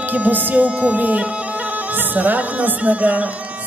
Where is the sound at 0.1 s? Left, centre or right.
Right.